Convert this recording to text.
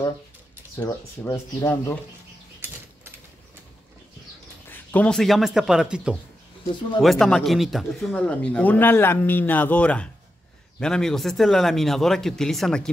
Se va estirando. ¿Cómo se llama este aparatito? Es una o esta maquinita. Es una laminadora. Una laminadora. Vean, amigos, esta es la laminadora que utilizan aquí.